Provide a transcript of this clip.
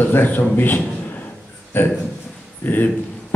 Zechcą miś.